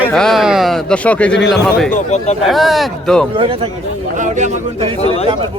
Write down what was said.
হ্যাঁ দর্শক, এই যে নিলাম হবে একদম।